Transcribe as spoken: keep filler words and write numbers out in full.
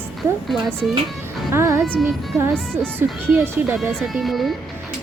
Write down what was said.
वास येईल. आज मी खास सुकी अशी डब्यासाठी म्हणून.